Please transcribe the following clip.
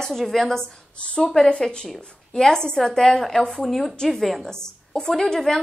De vendas super efetivo. E essa estratégia é o funil de vendas. O funil de vendas